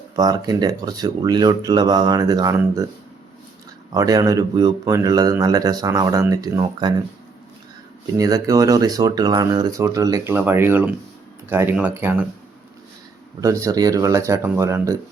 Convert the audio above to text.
പാർക്കിന്റെ കുറച്ച് ഉള്ളിലോട്ടുള്ള ഭാഗമാണ് ഇത് കാണുന്നത്. അവിടെയാണ് ഒരു വ്യൂ പോയിന്റ് ഉള്ളത്. നല്ല രസമാണ് അവിടെ നിന്നിട്ട് നോക്കാൻ. പിന്നെ ഇതൊക്കെ ഓരോ റിസോർട്ടുകളാണ്. റിസോർട്ടുകളിലേക്കുള്ള വഴികളും കാര്യങ്ങളൊക്കെയാണ്. ഇവിടെ ഒരു ചെറിയൊരു വെള്ളച്ചാട്ടം പോലെ ഉണ്ട്.